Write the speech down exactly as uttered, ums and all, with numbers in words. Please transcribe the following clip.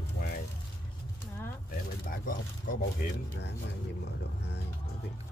Ngoài Đó. Để bên tải có có bảo hiểm. Ráng là gì mở độ hai.